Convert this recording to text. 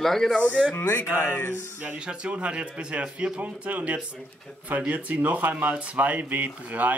Langenauge. Snake Eyes. Ja, die Station hat jetzt bisher 4 Punkte und jetzt verliert sie noch einmal 2W3.